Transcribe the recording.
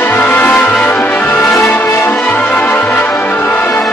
(no speech)